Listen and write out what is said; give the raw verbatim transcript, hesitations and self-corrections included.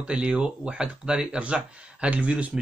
ليه واحد يقدر يرجع هذا الفيروس.